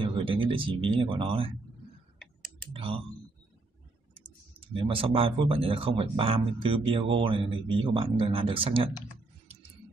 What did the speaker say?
Gửi đến cái địa chỉ ví này của nó này. Đó. Nếu mà sau 3 phút bạn nhận được 0,34 Biago này thì ví của bạn là được xác nhận.